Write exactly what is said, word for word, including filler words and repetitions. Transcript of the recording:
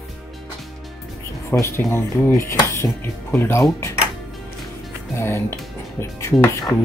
So first thing I'll do is just simply pull it out, and the two screws.